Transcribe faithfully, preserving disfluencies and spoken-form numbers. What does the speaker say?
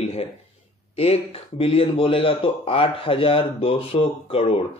है। एक बिलियन बोलेगा तो आठ हजार दो सौ करोड़।